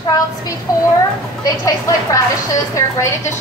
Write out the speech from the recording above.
Sprouts before. They taste like radishes. They're a great addition.